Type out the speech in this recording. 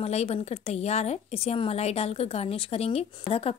मलाई बनकर तैयार है। इसे हम मलाई डालकर गार्निश करेंगे। आधा कप।